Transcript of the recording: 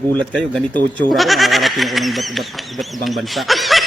Gulat kayo, ganito itsura ko, nakakarating ako ng iba't ibang bansa.